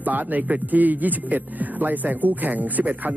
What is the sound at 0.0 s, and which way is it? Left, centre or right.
Speech, right.